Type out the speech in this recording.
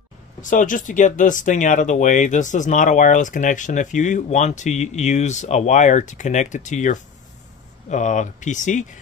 So just to get this thing out of the way, this is not a wireless connection. If you want to use a wire to connect it to your PC,